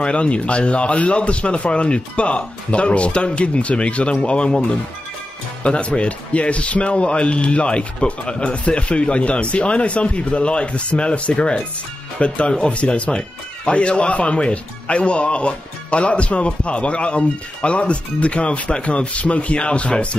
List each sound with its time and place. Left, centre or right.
0.0 s speech: left